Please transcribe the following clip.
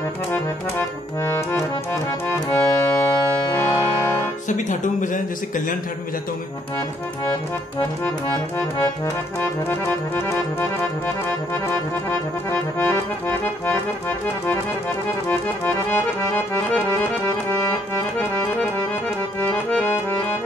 सभी थाटों में बजाएं, जैसे कल्याण ठाट में बजाता हूँ मैं।